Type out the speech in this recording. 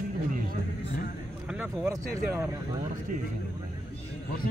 അല്ല, ഫോറസ്റ്റ് ജേഴ്സിയാണ് പറഞ്ഞത്. ഫോറസ്റ്റ് ജേഴ്സിയാണ്.